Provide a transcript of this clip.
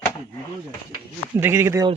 দেখি দেখি দেখি।